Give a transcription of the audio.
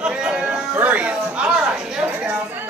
Hurry. All right, there we go.